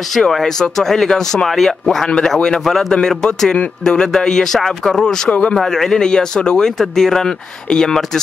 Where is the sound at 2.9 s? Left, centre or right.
Centre.